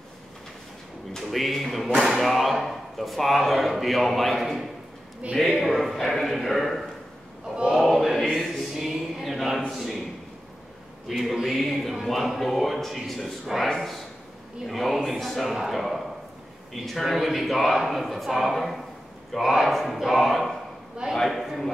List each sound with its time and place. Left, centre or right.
1.3 s speech: centre
5.2 s a man's voice: right
5.6 s speech: centre
7.7 s choir: centre
11.1 s a man's voice: centre